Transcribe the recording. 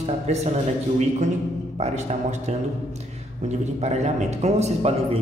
Está pressionando aqui o ícone para estar mostrando o nível de emparelhamento. Como vocês podem ver